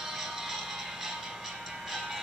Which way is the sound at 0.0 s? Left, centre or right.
Centre.